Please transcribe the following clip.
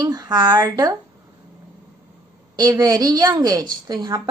Hard a very young age. तो यहाँ पर।